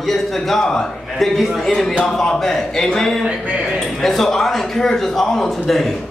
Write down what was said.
Yes to God that gets the enemy off our back. Amen? Amen. And so I encourage us all on today.